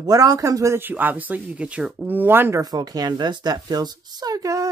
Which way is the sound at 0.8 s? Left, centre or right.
Right.